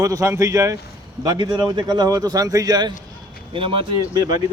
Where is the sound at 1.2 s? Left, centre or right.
Right.